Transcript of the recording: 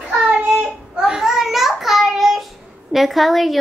Color. Mama, no colors. No colors? You